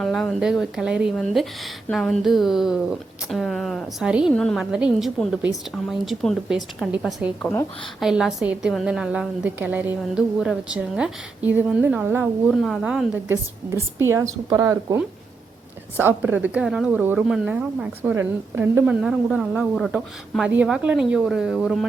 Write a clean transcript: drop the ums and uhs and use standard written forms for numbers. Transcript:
நல்லா வந்து கிளறி வந்து நான் வந்து சாரி, இன்னொன்று மறந்துட்டேன், இஞ்சி பூண்டு பேஸ்ட். ஆமாம், இஞ்சி பூண்டு பேஸ்ட் கண்டிப்பாக சேர்க்கணும். எல்லாம் சேர்த்து வந்து நல்லா வந்து கிளறி வந்து ஊற வச்சுருங்க. இது வந்து நல்லா ஊறினா தான் அந்த கிறிஸ்பியாக சூப்பராக இருக்கும் சாப்பிட்றதுக்கு. அதனால் ஒரு ஒரு மணி நேரம், மேக்ஸிமம் 2 மணி நேரம் கூட நல்லா ஊறட்டும். மதிய வாக்கில் நீங்கள் ஒரு ஒரு மணி.